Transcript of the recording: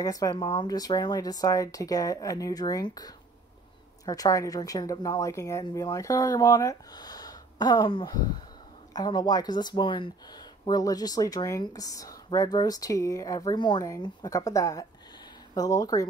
I guess my mom just randomly decided to get a new drink. Or try a new drink. She ended up not liking it and being like, oh, you're on it. I don't know why, because this woman religiously drinks red rose tea every morning, a cup of that, with a little cream.